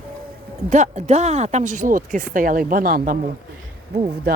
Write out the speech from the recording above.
Да, там же ж лодки стояли, банан там був. Був, да.